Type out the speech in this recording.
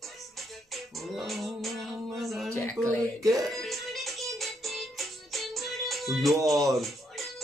यार।